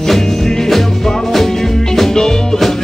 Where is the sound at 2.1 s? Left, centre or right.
Left.